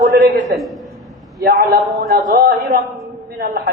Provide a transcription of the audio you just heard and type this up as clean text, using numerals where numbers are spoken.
বলে রেখেছেন, ইয়ালামুনা যাহিরাম মিনাল।